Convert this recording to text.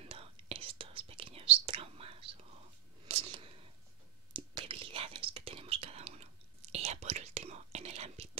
Estos pequeños traumas o debilidades que tenemos cada uno. Y ya por último, en el ámbito